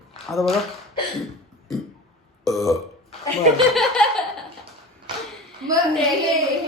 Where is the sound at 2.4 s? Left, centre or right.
Centre.